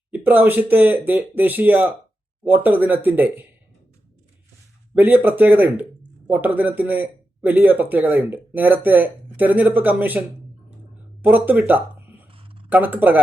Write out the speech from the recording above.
ഇപ്രാവശ്യത്തെ ദേശീയ വോട്ടർ ദിനത്തിന്റെ വലിയ പ്രത്യേകതയുണ്ട്. വോട്ടർ ദിനത്തിന് വലിയ പ്രത്യേകതയുണ്ട്. നേരത്തെ തെരഞ്ഞെടുപ്പ് കമ്മീഷൻ പുറത്തുവിട്ട കണക്ക് പ്രകാരം.